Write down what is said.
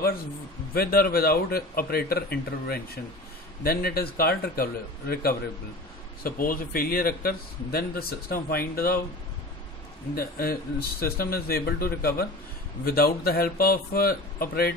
With or without operator intervention, then it is called recoverable. Suppose a failure occurs, then the system is able to recover without the help of operator.